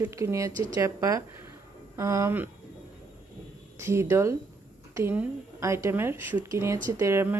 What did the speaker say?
শুটকি নিয়েছি, চেপা, হিদল, 3 আইটেমের শুটকি নিয়েছি। তেলের।